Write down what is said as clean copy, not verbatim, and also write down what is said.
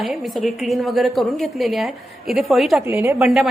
आहे. मी सगळी क्लीन वगैरे करून घेतलेली आहे. इथे फळी टाकलेली आहे. बंड्या.